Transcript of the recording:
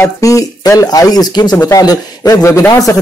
PLI scheme से मुतालिक एक वेबिनार से।